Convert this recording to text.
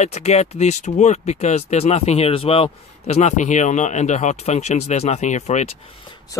To get this to work, because there's nothing here as well. There's nothing here on under hot functions. There's nothing here for it. So.